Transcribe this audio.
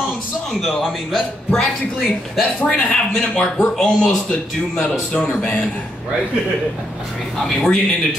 Song though. I mean, that's practically that 3.5 minute mark. We're almost a doom metal stoner band, right? I mean, we're getting into